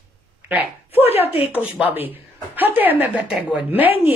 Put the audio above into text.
Fogyatékos babi, hát elmebeteg vagy, mennyi?